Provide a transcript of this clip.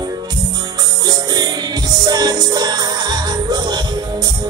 Just be satisfied, brother.